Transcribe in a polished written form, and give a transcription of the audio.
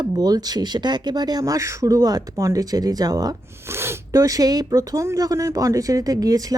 বলছি সেটা একেবারে আমার শুরুয়াত পন্ডিচেরি যাওয়া। তো সেই প্রথম যখন আমি পন্ডিচেরিতে গিয়েছিলাম।